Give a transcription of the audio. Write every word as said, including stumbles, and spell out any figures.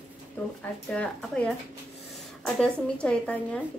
Tuh ada apa ya? Ada semi jahitannya.